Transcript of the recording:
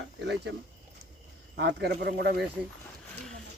ఇలా ఇచ్చాము. ఆత్కర్పూరం కూడా వేసి.